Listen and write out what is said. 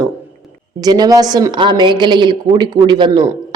ജനവാസം ആ മേഖലയിൽ കൂടിക്കൂടി വന്നു.